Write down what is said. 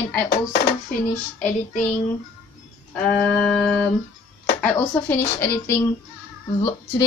And I also finished editing. Today.